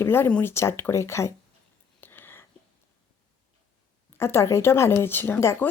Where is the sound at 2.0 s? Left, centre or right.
Left.